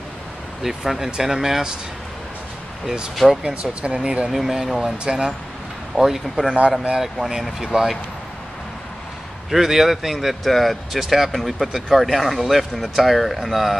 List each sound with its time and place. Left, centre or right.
0.6 s speech: centre
3.2 s speech: centre
3.6 s speech: right
4.3 s speech: centre
4.7 s speech: centre
5.9 s speech: centre
9.5 s speech: centre